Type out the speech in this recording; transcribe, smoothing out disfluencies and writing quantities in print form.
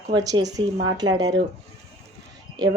తక్కువ చేసి మాట్లాడారు.